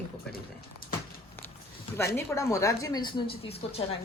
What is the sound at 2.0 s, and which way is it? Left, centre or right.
A woman's voice, centre.